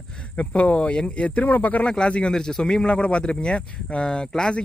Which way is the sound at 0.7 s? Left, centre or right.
Left.